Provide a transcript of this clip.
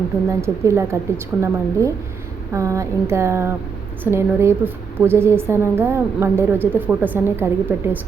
ఉంటుందని చెప్పి ఇలా కట్టించుకున్నామండి. ఇంకా సో నేను రేపు పూజ చేస్తానంగా మండే రోజు అయితే ఫొటోస్ అన్నీ కడిగి పెట్టేసుకున్నాను.